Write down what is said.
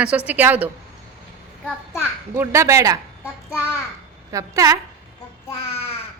ಸ್ವಸ್ತಿಕ್ ಯಾವುದು? ಗುಡ್ಡ ಬೇಡ. ಕಪ್ತಾ.